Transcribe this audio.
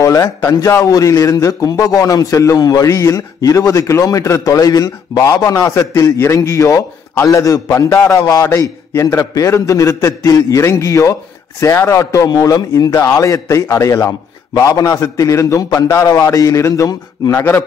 போல தஞ்சாவூரில் இருந்து கும்பகோணம் செல்லும் வழியில் 20 கிலோமீட்டர் தொலைவில் பாபநாசத்தில் இறங்கியோ அல்லது பண்டாரவாடை என்ற பேருந்து நிறுத்தத்தில் இறங்கியோ சேர் ஆட்டோ மூலம் இந்த ஆலயத்தை அடையலாம். பாபநாசத்தில் இருந்தும் பண்டாரவாடையில் இருந்தும் நகர